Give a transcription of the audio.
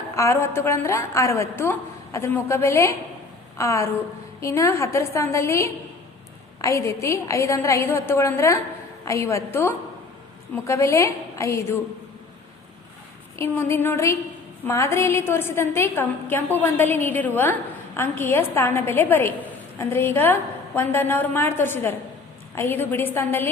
ಆರು ಹತ್ತುಗಳಂದ್ರೆ 60, ಅದ್ರ ಮುಖಬೆಲೆ 6. ಇನ್ನು 10ರ ಸ್ಥಾನದಲ್ಲಿ 5 ಐತಿ. 5 ಅಂದ್ರೆ 5 ಹತ್ತುಗಳಂದ್ರೆ 50, ಮುಖಬೆಲೆ 5. ಇನ್ನು ಮುಂದಿನ ನೋಡ್ರಿ, ಮಾದರಿಯಲ್ಲಿ ತೋರಿಸಿದಂತೆ ಕೆಂಪು ಬಂದಲ್ಲಿ ನೀಡಿರುವ ಅಂಕಿಯ ಸ್ಥಾನ ಬೆಲೆ ಬರೆ. ಅಂದ್ರೆ ಈಗ ಒಂದನ್ನು ಅವ್ರು ಮಾಡಿ ತೋರಿಸಿದಾರೆ. 5 ಬಿಡಿ ಸ್ಥಾನದಲ್ಲಿ.